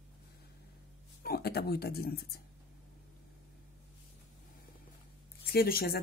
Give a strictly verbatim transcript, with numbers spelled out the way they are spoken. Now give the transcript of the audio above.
Ну, это будет одиннадцать. Следующее задание.